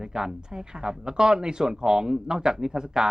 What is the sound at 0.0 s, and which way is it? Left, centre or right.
Speech, right.